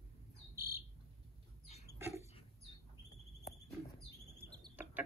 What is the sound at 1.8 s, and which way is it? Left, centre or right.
Dog, centre.